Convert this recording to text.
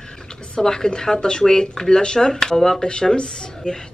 الصباح كنت حاطة شوية بلاشر، واقي شمس.